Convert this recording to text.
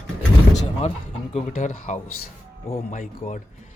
এই হচ্ছে আমার incubator house. Oh my god.